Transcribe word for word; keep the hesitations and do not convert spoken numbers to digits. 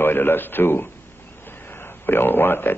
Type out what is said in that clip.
Annoyed at us, too. We don't want that.